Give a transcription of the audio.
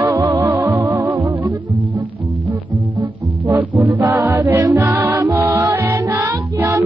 Por culpa de una morena que a